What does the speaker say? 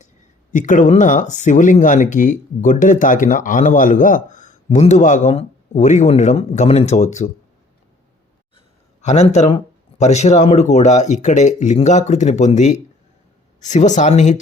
ఇక్కడ ఉన్న శివలింగానికి గొడ్డలి తాకిన ఆనవాలుగా ముందు భాగం ఒరిగి ఉండడం గమనించవచ్చు. అనంతరం పరశురాముడు కూడా ఇక్కడే లింగాకృతిని పొంది శివ సాన్నిహిత్యం.